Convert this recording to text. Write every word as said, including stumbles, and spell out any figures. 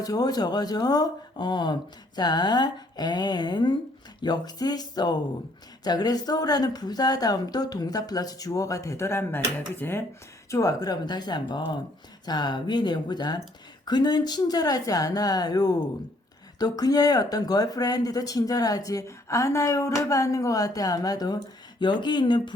적어줘. 어, 자, and 역시 so. 자, 그래서 so라는 부사 다음 또 동사 플러스 주어가 되더란 말이야. 그지? 좋아. 그러면 다시 한번. 자, 위에 내용 보자. 그는 친절하지 않아요. 또 그녀의 어떤 girlfriend도 친절하지 않아요를 받는 것 같아. 아마도 여기 있는.